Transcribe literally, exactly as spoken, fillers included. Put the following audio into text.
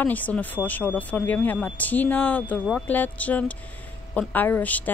Nicht so eine Vorschau davon. Wir haben hier Martina, The Rock Legend und Irish.